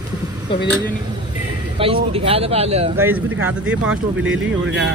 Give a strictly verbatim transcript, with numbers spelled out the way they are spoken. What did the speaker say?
तो भी दे दो भाई, इसको दिखा दे पहले। गाइस को दिखा दे, पांच टोपी ले ली और क्या।